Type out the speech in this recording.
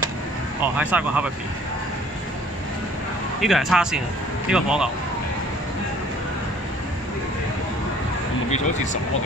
哦，喺生果盒入邊，呢度係叉線啊，呢個火牛。我冇記錯，好似10。